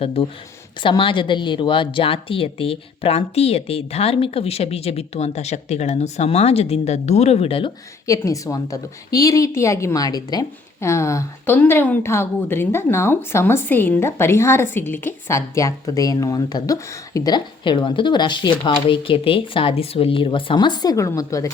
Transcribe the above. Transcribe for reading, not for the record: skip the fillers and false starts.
ಸಮಾಜದಲ್ಲಿರುವ ಜಾತೀಯತೆ, ಪ್ರಾಂತೀಯತೆ, ಧಾರ್ಮಿಕ ವಿಷಬೀಜ ಬಿತ್ತುವಂಥ ಶಕ್ತಿಗಳನ್ನು ಸಮಾಜದಿಂದ ದೂರವಿಡಲು ಯತ್ನಿಸುವಂಥದ್ದು. ಈ ರೀತಿಯಾಗಿ ಮಾಡಿದರೆ ತೊಂದರೆ ಉಂಟಾಗುವುದರಿಂದ ನಾವು ಸಮಸ್ಯೆಯಿಂದ ಪರಿಹಾರ ಸಿಗಲಿಕ್ಕೆ ಸಾಧ್ಯ ಆಗ್ತದೆ ಎನ್ನುವಂಥದ್ದು ಇದರ ಹೇಳುವಂಥದ್ದು. ರಾಷ್ಟ್ರೀಯ ಭಾವೈಕ್ಯತೆ ಸಾಧಿಸುವಲ್ಲಿರುವ ಸಮಸ್ಯೆಗಳು ಮತ್ತು ಅದಕ್ಕೆ.